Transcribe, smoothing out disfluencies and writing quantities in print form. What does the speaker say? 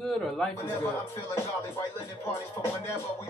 Good or life is good? Whenever I'm feeling godly, white linen parties for whenever we.